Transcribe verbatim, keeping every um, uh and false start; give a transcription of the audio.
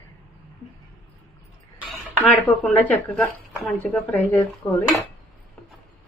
మాడిపోకుండా చక్కగా మంచిగా ఫ్రై చేసుకోవాలి.